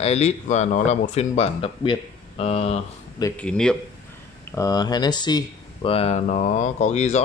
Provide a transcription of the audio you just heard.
Elite và nó là một phiên bản đặc biệt để kỷ niệm Hennessy, và nó có ghi rõ.